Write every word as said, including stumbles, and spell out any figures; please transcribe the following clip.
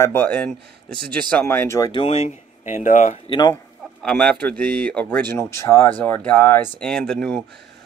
Button. This is just something I enjoy doing, and uh, you know, I'm after the original Charizard, guys, and the new.